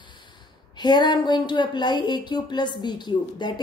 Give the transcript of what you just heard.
Here I am going to apply a cube plus b cube, that